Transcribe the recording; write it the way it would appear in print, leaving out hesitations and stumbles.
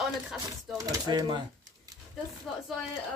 Auch eine krasse Story. Also, Erzähl mal. Das soll.